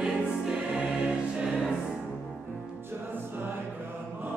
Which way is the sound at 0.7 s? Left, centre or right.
Right.